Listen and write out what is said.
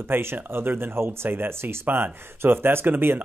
The patient other than hold, say, that C-spine. So if that's going to be an